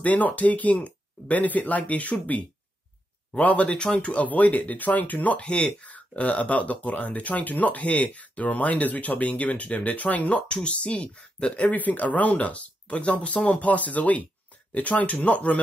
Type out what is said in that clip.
They're not taking benefit like they should be. Rather, they're trying to avoid it. They're trying to not hear about the Quran. They're trying to not hear the reminders which are being given to them. They're trying not to see that everything around us, for example, someone passes away. They're trying to not remember.